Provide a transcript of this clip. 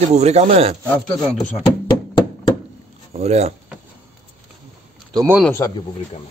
Που βρήκαμε. Αυτό ήταν το σάπιο. Ωραία. Το μόνο σάπιο που βρήκαμε.